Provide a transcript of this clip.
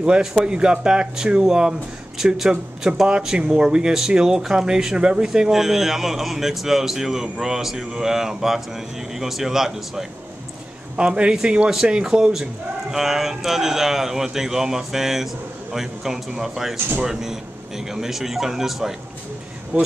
Last fight you got back to boxing more. We gonna see a little combination of everything on there? Yeah, I'm gonna mix it up. See a little brawl, see a little boxing. You're gonna see a lot this fight. Anything you want to say in closing? No, just I want to thank all my fans for coming to my fight, support me, and make sure you come to this fight. We'll